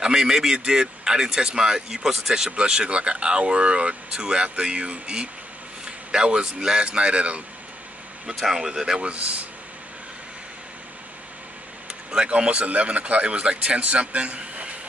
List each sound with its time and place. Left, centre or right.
0.0 s speech: centre
2.5 s speech: right
8.4 s speech: centre
9.0 s speech: right
11.9 s a sound: right
12.4 s speech: right